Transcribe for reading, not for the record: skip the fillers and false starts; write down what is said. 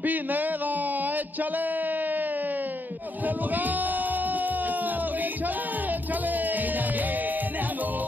Pineda, échale. Este lugar, échale, échale. Ella viene a.